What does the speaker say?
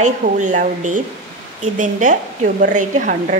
I who love deep. ഇതിന്റെ tuber rate 100.